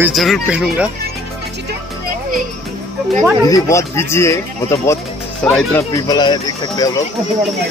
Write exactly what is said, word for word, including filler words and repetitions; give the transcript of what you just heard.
जरूर पहनूंगा। दीदी बहुत बिजी है, मतलब बहुत सारा इतना पीपल है, देख सकते हैं आप लोग।